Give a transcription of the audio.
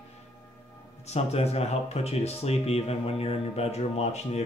It's something that's going to help put you to sleep even when you're in your bedroom watching the